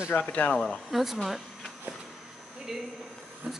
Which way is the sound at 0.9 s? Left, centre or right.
Centre.